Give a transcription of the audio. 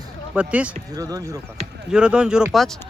32. 0205. 0205.